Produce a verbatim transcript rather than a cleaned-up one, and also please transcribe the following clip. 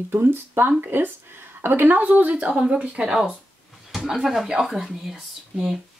Dunstbank ist. Aber genau so sieht es auch in Wirklichkeit aus. Am Anfang habe ich auch gedacht, nee, das, nee.